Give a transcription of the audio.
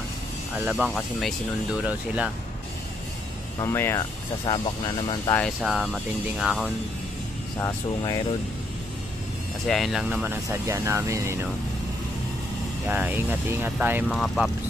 Alabang kasi may sinundo daw sila. Mamaya sasabak na naman tayo sa matinding ahon sa Sungay Road. Kasi ayun lang naman ang sadya namin, you know. Kaya ingat-ingat tayo mga paps.